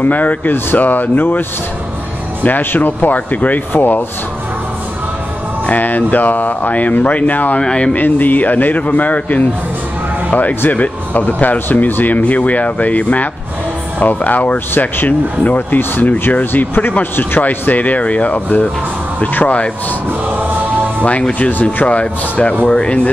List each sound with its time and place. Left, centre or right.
0.0 s speech: left
2.4 s speech: left
5.7 s speech: left
7.5 s speech: left
7.9 s speech: left
10.7 s speech: left
17.4 s speech: left
21.0 s speech: left